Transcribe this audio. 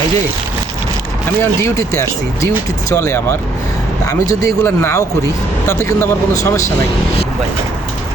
এই যে আমি এখন ডিউটিতে আসছি, ডিউটিতে চলে আমার। আমি যদি এগুলো নাও করি তাতে কিন্তু আমার কোনো সমস্যা নাই। ভাই।